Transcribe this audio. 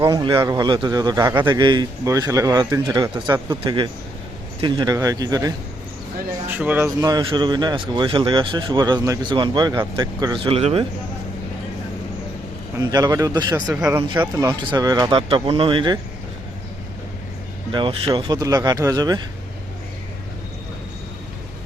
কম হলে আরও ভালো হতো, যেহেতু ঢাকা থেকে এই বরিশালের ভাড়া 300 টাকা, তো চাঁদপুর থেকে 300 টাকা হয় কী করে? শুভরাজ 9 ও সুরভি 9 আজকে বরিশাল থেকে আসছে। শুভরাজ 9 কিছুক্ষণ পর ঘাট ত্যাগ করে চলে যাবে। ঝালকাঠির উদ্দেশ্যে আসছে ফেরান 7, লঞ্চটি ছাড়বে রাত 8টা 15 মিনিটে। এটা অবশ্য ফতুল্লা ঘাট হয়ে যাবে।